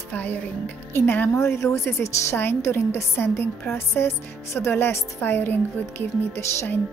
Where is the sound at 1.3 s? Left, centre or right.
Left.